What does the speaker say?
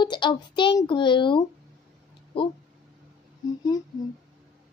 Of thin glue. Ooh.